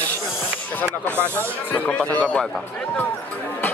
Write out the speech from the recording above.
Que son dos compases. Dos compases, dos vueltas.